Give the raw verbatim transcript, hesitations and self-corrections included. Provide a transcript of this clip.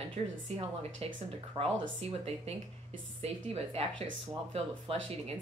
And see how long it takes them to crawl to see what they think is safety, but it's actually a swamp filled with flesh-eating insects.